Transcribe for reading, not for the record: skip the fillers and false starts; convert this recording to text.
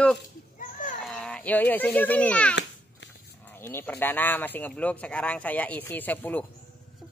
Nah, yuk, yuk sini sini. Nah, ini perdana masih ngeblok, sekarang saya isi 10.